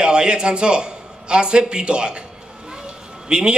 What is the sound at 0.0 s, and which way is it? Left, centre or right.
A man's voice, right.